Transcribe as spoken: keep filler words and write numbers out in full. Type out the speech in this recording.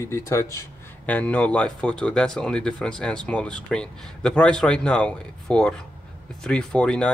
D touch and no live photo. That's the only difference, and smaller screen. The price right now for three forty-nine.